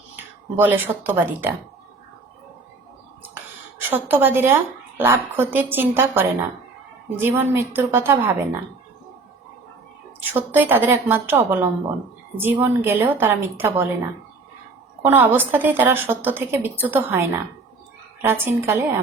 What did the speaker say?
বলে সত্যবাদিতা। সত্যবাদীরা লাভ ক্ষতির চিন্তা করে না, জীবন মৃত্যুর কথা ভাবে না। সত্যই তাদের একমাত্র অবলম্বন। জীবন গেলেও তারা মিথ্যা বলে না। কোনো অবস্থাতেই তারা সত্য থেকে বিচ্যুত হয় না। প্রাচীনকালে।